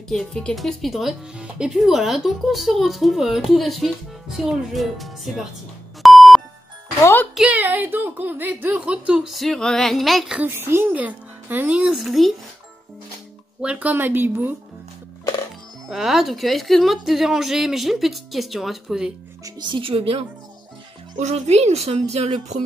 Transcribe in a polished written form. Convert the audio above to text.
Qui a fait quelques speedruns. Et puis voilà, donc on se retrouve tout de suite sur le jeu. C'est parti. Ok, et donc on est de retour sur Animal Crossing Sleep. Welcome à Bibo. Voilà, donc excuse-moi de te déranger, mais j'ai une petite question à te poser, si tu veux bien. Aujourd'hui, nous sommes bien le 1er.